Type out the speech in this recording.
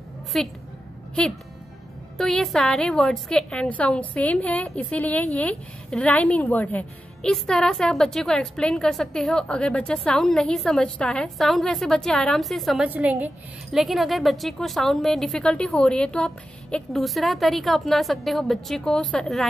Fit, hit. तो ये सारे वर्ड्स के and sound same है, इसीलिए ये राइमिंग वर्ड है। इस तरह से आप बच्चे को एक्सप्लेन कर सकते हो। अगर बच्चा साउंड नहीं समझता है, साउंड वैसे बच्चे आराम से समझ लेंगे, लेकिन अगर बच्चे को साउंड में डिफिकल्टी हो रही है तो आप एक दूसरा तरीका अपना सकते हो बच्चे को।